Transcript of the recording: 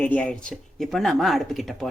Ready ஆயிடுச்சு. இப்போ நம்ம அடுப்புக்கிட்ட போகலாம்.